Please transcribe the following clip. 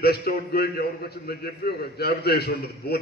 Best out going ఎవరికి వచ్చిందని చెప్పి ఒక జాబితా వేసి ఉండదు. బోర్డు.